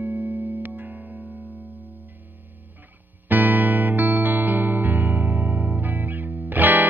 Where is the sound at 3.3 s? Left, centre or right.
Right.